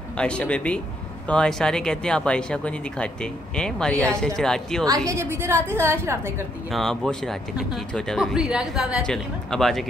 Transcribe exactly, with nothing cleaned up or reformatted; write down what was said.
Ayesha baby कहा, सारे कहते हैं आप आयशा को नहीं दिखाते हैं, हमारी आयशा शरारती होगी। आयशा जब इधर आती है ज़्यादा शरारतें करती है। हाँ, बहुत शरारतें करती है छोटा बेबी। चले अब आ जाए।